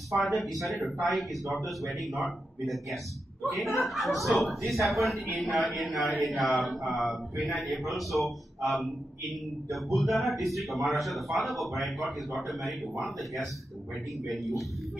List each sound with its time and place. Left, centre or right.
0.1 s speech: centre